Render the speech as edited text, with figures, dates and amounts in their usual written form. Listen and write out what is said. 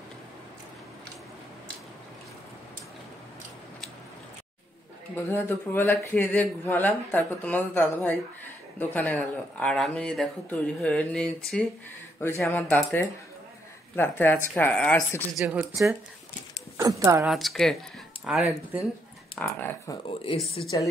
বন্ধুরা দুপুরবেলা খেয়ে দিয়ে ঘুমালাম, তারপর তোমাদের দাদাভাই দোকানে গেল, আর আমি দেখো তৈরি হয়ে নিয়েছি। ওই যে আমার দাঁতে আজকে আরসিটি যে হচ্ছে তার আজকে আর একদিন, আর এখন এসি চালিয়ে।